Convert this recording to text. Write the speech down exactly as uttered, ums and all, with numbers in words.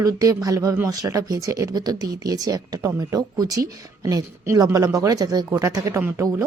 হলুদ দিয়ে ভালোভাবে মশলাটা ভেজে এর ভেতর দিয়ে দিয়েছি একটা টমেটো কুচি, মানে লম্বা লম্বা করে যাতে গোটা থাকে টমেটোগুলো।